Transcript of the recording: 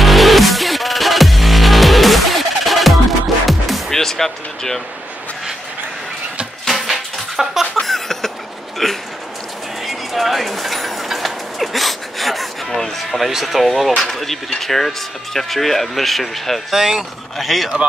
We just got to the gym. 89. Was when I used to throw little itty bitty carrots at the cafeteria at administrators' heads. Thing I hate about